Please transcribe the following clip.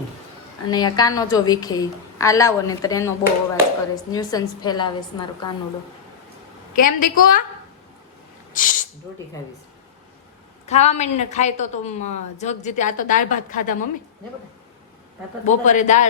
અને આ કાનો જો વીખે ઈ. આ લાવો ને તો એનો બહુ અવાજ કરે છે, ન્યુસન્સ ફેલાવે છે મારો કાનુડો. કેમ દીકો? રોટી ખાવી છે. ખાવા માંડીને ખાય તો જગ જીતે. આ તો દાળ ભાત ખાધા મમ્મી. ને બેટા? બપોરે દાળ.